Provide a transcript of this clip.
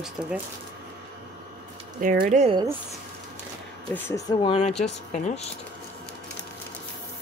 Most of it. There it is. This is the one I just finished.